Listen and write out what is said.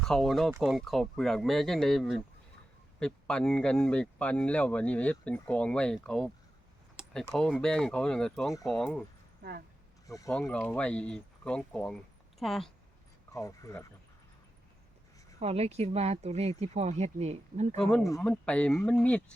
ข้าวเนาะ กองข้าวเปลือกแม่จั่งใดไปปั่นกัน ไปปั่นแล้วบัดนี้เฮ็ดเป็นกองไว้เขา ให้เขาแบ่งให้เขานั่นก็สองกอง ค่ะ เจ้าของก็เอาไว้อีกสองกอง ค่ะ ข้าวเปลือก พ่อเลยคิดว่าตัวเลขที่พ่อเฮ็ดนี่มัน เออ มันไป มันมี